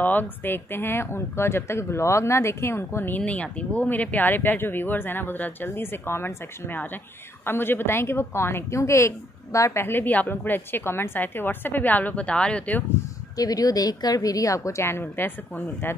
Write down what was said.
Vlogs देखते हैं उनका जब तक व्लॉग ना देखें उनको नींद नहीं आती। वो मेरे प्यारे प्यारे जो व्यूअर्स हैं ना, वो ज़रा जल्दी से कमेंट सेक्शन में आ जाएं और मुझे बताएं कि वो कौन है, क्योंकि एक बार पहले भी आप लोगों को बड़े अच्छे कमेंट्स आए थे, व्हाट्सएप पे भी आप लोग बता रहे होते हो कि वीडियो देख कर फिर ही आपको चैन मिलता है, सुकून मिलता है।